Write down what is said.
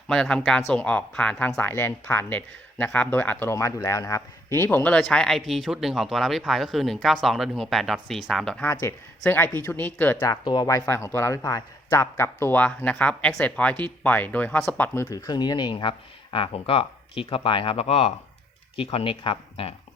มันจะทำการส่งออกผ่านทางสายแลนผ่านเน็ตนะครับโดยอัตโนมัติอยู่แล้วนะครับ ทีนี้ผมก็เลยใช้ IP ชุดหนึ่งของตัว Raspberry Pi ก็คือ 192.168.43.57 ซึ่ง IP ชุดนี้เกิดจากตัว Wi-Fi ของตัว Raspberry Pi จับกับตัวนะครับ Access Point ที่ปล่อยโดย Hotspot มือถือเครื่องนี้นั่นเองครับผมก็คลิกเข้าไปครับ แล้วก็คลิก Connect ครับ